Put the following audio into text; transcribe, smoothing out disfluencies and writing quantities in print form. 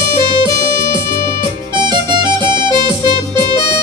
(no speech)